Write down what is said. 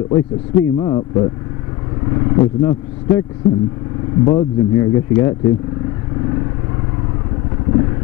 It likes to steam up, but there's enough sticks and bugs in here, I guess you got to.